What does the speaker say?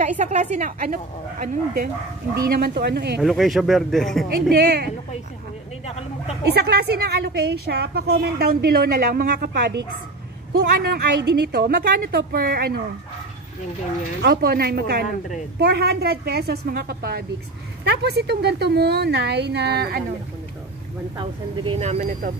Isang klase ng ano, ano hindi. Hindi naman to ano eh. Alocasia verde. Hindi. Alocasia ho. Hindi, nakalimutan ko. Isang klase ng alocasia, pa-comment down below na lang mga kapabiks kung ano ang ID nito. Magkano to per ano? Yung ganyan. Opo, Nay, magkano? 400. 400 pesos mga kapabiks. Tapos itong ganito mo, Nay, na ano? Ako nito. 1,000 bigay namin ito.